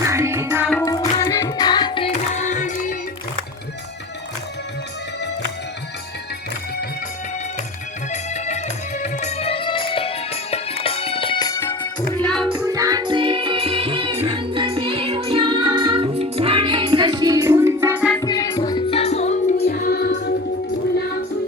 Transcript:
गाणे गाऊ आनंदाचे गाणे. फुला फुलाचे रंग घेऊया, झाडे जशी उंच तसे उंच होऊया. फुला.